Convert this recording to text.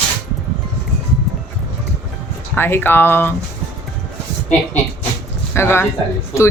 आहे का? माझीच आली. तू.